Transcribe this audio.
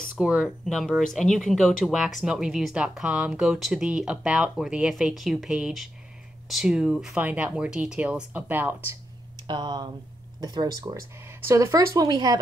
Score numbers, and you can go to waxmeltreviews.com, go to the About or the FAQ page to find out more details about the throw scores. So the first one we have,